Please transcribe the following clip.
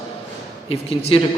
І в кінці.